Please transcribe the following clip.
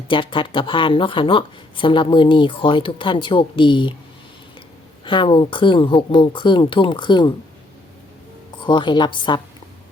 จัดขัดกะผ่านเนาะค่ะเนาะสำหรับมื้อนี้ขอให้ทุกท่านโชคดี5 โมงครึ่ง 6 โมงครึ่ง ทุ่มครึ่ง ขอให้รับทรัพย์